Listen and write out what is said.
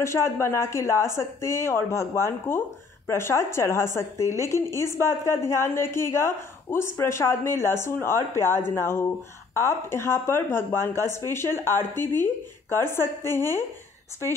प्रसाद बना के ला सकते हैं और भगवान को प्रसाद चढ़ा सकते हैं। लेकिन इस बात का ध्यान रखिएगा, उस प्रसाद में लहसुन और प्याज ना हो। आप यहाँ पर भगवान का स्पेशल आरती भी कर सकते हैं।